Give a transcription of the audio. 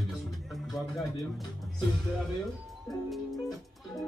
Ou ap gade m, se ou ki te lave yo?